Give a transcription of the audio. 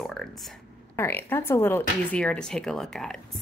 Swords. All right, that's a little easier to take a look at.